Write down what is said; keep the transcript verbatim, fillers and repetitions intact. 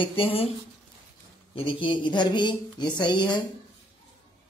देखते हैं, ये देखिए इधर भी ये सही है।